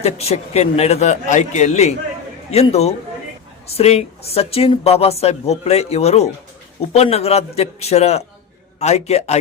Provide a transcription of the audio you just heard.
ಅಧ್ಯಕ್ಷಕ್ಕೆ ನಡೆದ ಆಯ್ಕೆಯಲ್ಲಿ ಇಂದು ಶ್ರೀ ಸಚಿನ್ ಬಾಬಾ ಸಾಹೇಬ್ ಭೋಪ್ಳೆ ಇವರು ಉಪನಗರಾಧ್ಯಕ್ಷರ ಆಯ್ಕೆ.